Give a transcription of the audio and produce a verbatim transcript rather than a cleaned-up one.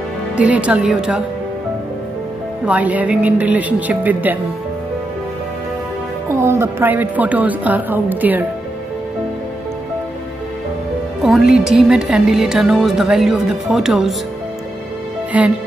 Diletta Leotta while having in relationship with them. All the private photos are out there. Only Demet and Diletta knows the value of the photos, and